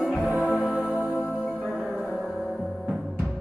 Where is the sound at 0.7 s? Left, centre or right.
Right.